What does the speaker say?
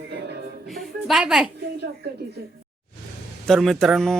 Bye bye. तर मित्रांनो.